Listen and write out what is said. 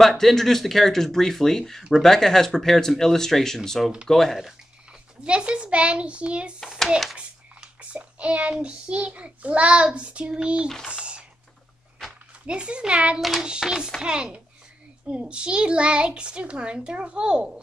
But to introduce the characters briefly, Rebecca has prepared some illustrations, so go ahead. This is Ben. He is 6, and he loves to eat. This is Natalie. She's 10. She likes to climb through holes.